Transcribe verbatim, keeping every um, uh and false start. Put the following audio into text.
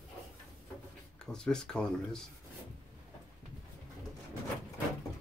Because this corner is.